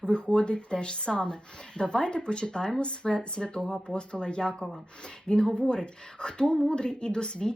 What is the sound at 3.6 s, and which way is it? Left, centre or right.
Speech, centre.